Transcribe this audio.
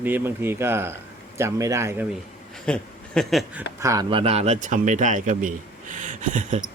นี้บางทีก็จำไม่ได้ก็มี ผ่านมานานแล้วจำไม่ได้ก็มี